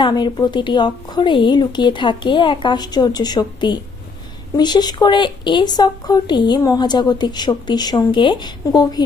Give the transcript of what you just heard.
নামের প্রতিটি অক্ষরেই লুকিয়ে থাকে এক আশ্চর্য শক্তি। বিশেষ করে এস অক্ষরটি মহাজাগতিক শক্তির সঙ্গে গভীর।